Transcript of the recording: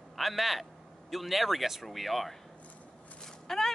I'm Matt. You'll never guess where we are. And I'm